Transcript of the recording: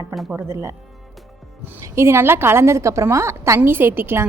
Add பண்ண போகிறதில்ல. இது நல்லா கலந்ததுக்கப்புறமா தண்ணி சேர்த்திக்கலாங்க.